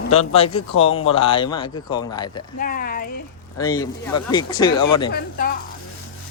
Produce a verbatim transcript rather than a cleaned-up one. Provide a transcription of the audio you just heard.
ตอนไปคือคลองบ่หลายมากคือคลองหลายแต่ ได้ อันนี้บักพริกซื้อเอาบ่นี่ เพิ่นต่อ